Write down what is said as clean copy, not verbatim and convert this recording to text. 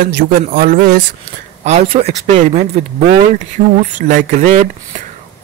You can always also experiment with bold hues like red.